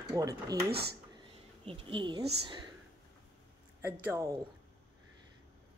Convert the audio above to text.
What it is, it is a doll.